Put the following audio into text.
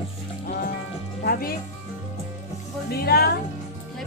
भाभी, मीरा।